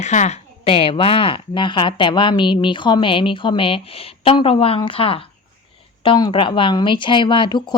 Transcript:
ค่ะ แต่ว่านะคะ แต่ว่ามีข้อแม้ต้องระวังค่ะ ต้องระวังไม่ใช่ว่าทุกคน